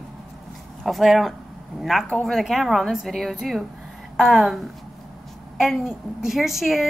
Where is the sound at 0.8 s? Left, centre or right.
Centre.